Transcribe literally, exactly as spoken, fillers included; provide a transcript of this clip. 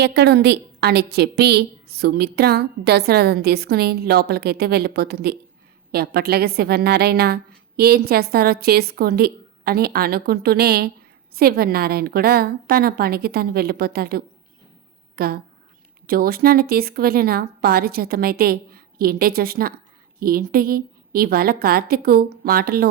ఎక్కడుంది అని చెప్పి సుమిత్ర దశరథం తీసుకుని లోపలికైతే వెళ్ళిపోతుంది. ఎప్పట్లాగే శివనారాయణ ఏం చేస్తారో చేసుకోండి అని అనుకుంటూనే శివనారాయణ కూడా తన పనికి తను వెళ్ళిపోతాడు. ఇక జ్యోత్స్నని తీసుకువెళ్ళిన పారిజాతమైతే, ఏంటే జ్యోత్స్న, ఏంటి ఇవాళ కార్తీక్ మాటల్లో?